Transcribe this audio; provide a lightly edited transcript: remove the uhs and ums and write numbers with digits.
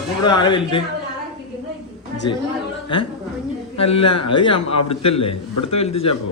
ഇവിടെ ആരെ വലുത്? അല്ല, അത് ഞാൻ അവിടുത്തെ അല്ലേ, ഇവിടുത്തെ വലുത് ചാപ്പോ.